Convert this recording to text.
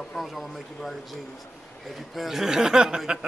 I promise you I'm gonna make you look like a genius. If you pass up, I'm gonna make you.